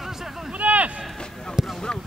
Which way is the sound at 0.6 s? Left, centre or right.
Right.